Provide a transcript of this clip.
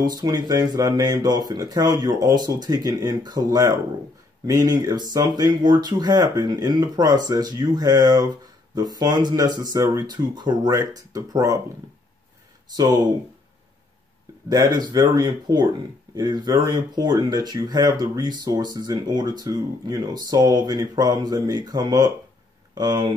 Those 20 things that I named off in account, you're also taking in collateral, meaning if something were to happen in the process, you have the funds necessary to correct the problem. So that is very important. It is very important that you have the resources in order to, solve any problems that may come up.